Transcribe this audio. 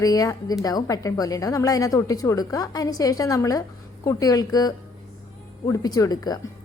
ചെറിയ ഇതുണ്ടാവും, ബട്ടൺ പോലെ ഉണ്ടാവും. നമ്മൾ അതിനകത്ത് ഒട്ടിച്ചു കൊടുക്കുക. അതിന് ശേഷം നമ്മൾ കുട്ടികൾക്ക് ഉടുപ്പിച്ചു കൊടുക്കുക.